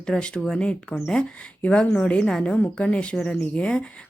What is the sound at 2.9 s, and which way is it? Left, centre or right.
Speech, left.